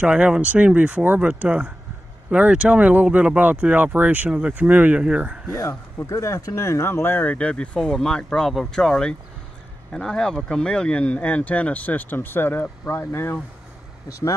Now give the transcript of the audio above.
I haven't seen before, but Larry, tell me a little bit about the operation of the Chameleon here. Yeah, well, good afternoon. I'm Larry, W4 Mike Bravo Charlie, and I have a Chameleon antenna system set up right now. It's mounted.